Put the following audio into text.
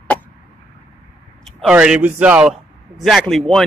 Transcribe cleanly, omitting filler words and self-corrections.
All right, it was exactly 1